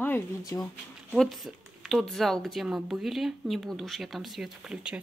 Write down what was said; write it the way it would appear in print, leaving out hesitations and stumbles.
Видео. Вот тот зал, где мы были. Не буду уж я там свет включать.